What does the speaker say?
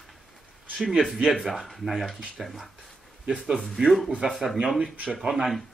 Czym jest wiedza na jakiś temat? Jest to zbiór uzasadnionych przekonań.